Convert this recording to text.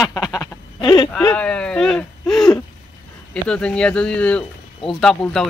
Ai, etu dunia tu ulta pulta.